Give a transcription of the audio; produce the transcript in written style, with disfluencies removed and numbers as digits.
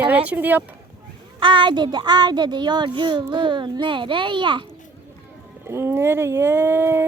Evet, şimdi yap. Ay dedi, ay dedi, yolculuğun nereye? Nereye?